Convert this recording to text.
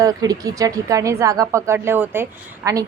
खिडकीच्या ठिकाणी जागा पकडले होते आणि.